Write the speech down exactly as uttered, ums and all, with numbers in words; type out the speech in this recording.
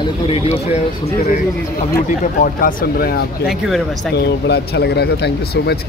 पहले तो रेडियो से सुनते रहे, अब यूट्यूब पे पॉडकास्ट सुन रहे हैं आपके। Thank you very much, thank you. तो बड़ा अच्छा लग रहा है sir, thank you so much.